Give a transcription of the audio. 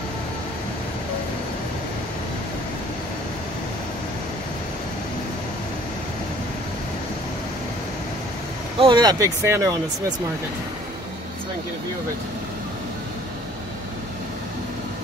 Oh, look at that big Santa on the Smith's Market. So I can get a view of it.